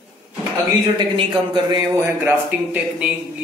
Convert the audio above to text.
अगली जो टेक्निक हम कर रहे हैं वो है ग्राफ्टिंग टेक्निक।